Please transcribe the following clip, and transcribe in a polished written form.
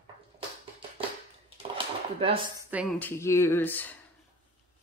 The best thing to use.